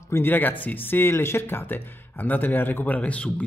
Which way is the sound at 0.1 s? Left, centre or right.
Left.